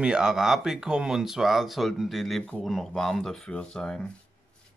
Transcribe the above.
Arabicum, und zwar sollten die Lebkuchen noch warm dafür sein.